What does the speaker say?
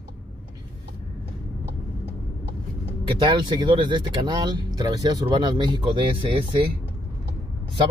¿Qué tal, seguidores de este canal? Travesías Urbanas México DSS.